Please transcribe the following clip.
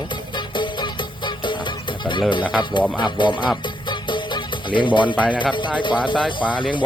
แล้วก็เริ่มนะครับ warm up warm up เลี้ยงบอลไปนะครับ ซ้ายขวาซ้ายขวาเลี้ยงบอล